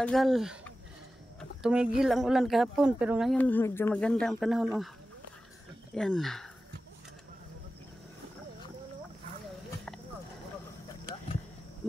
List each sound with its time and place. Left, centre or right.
0.0 s speech: centre
1.4 s a sound: centre
2.0 s speech: centre
5.9 s speech: centre